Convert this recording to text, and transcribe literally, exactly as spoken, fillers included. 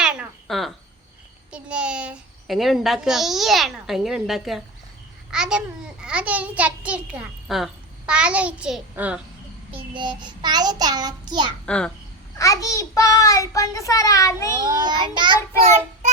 വേണം. ആ. പിന്നെ എങ്ങനെ ഉണ്ടാക്കുക? നെയ്യ് വേണം. എങ്ങനെ ഉണ്ടാക്കുക? ആദ്യം ആദ്യം ഒരു ചട്ടി എടുക്കുക. ആ. പാലൊഴിച്ച്. ആ. പിന്നെ പാല് തിളയ്ക്കുക. ആ. അത് പാൽ, പഞ്ചസാര, നെയ്യ്, അണ്ടിപ്പരിപ്പ്.